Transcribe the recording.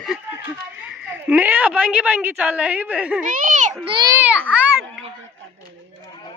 नेहा बांगी बांगी चाल है।